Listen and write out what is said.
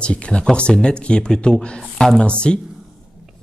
D'accord? C'est net qui est plutôt aminci.